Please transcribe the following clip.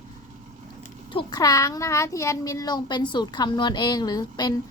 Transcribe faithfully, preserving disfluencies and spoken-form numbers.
ทุกครั้งนะคะที่แอดมินลงเป็นสูตรคำนวณเองหรือเป็น